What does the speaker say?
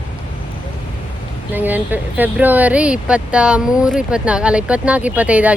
ನನಗೆ ನೆನಪು, ಫೆಬ್ರವರಿ 23, 24, ಅಲ್ಲ, 24, 25.